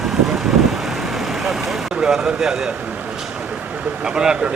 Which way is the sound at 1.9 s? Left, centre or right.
Centre.